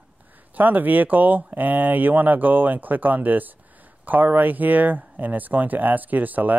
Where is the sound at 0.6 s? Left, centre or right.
Right.